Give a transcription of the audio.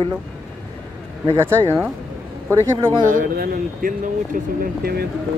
¿Me cachai o no? Por ejemplo, cuando La verdad no entiendo mucho su planteamiento.